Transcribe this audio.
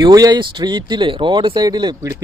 UAE സ്ട്രീറ്റിൽ road സൈഡിൽ.